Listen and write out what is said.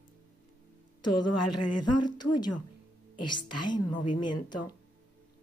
Todo alrededor tuyo está en movimiento.